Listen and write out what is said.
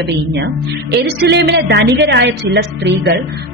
വീഞ്ഞ് യെരൂശലേമിലെ ധനികരായ ചില സ്ത്രീകൾ.